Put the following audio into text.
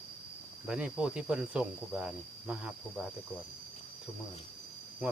บัดนี้ผู้ที่เพิ่นส่งครูบานี่มาหับครูบาแต่ก่อนซุมื้อนี่